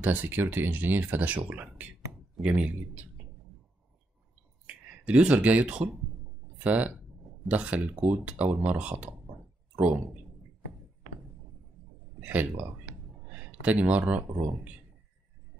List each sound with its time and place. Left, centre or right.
0.0 s speech: right
4.6 s speech: centre
12.2 s speech: right